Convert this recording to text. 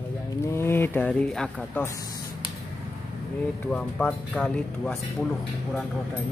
Yang ini dari Agatos, ini 24 kali 210 ukuran rodanya.